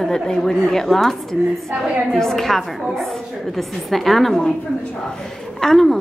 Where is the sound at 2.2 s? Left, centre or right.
Centre.